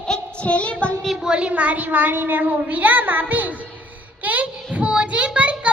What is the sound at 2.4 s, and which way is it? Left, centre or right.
A child's voice, right.